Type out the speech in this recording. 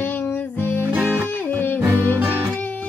(no speech)